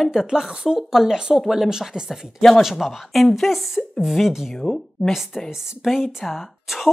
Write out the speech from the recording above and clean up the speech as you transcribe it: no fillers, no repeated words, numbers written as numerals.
انت تلخصه تطلع صوت ولا مش راح تستفيد. يلا نشوف مع بعض. In this video, Mr. Sbeta.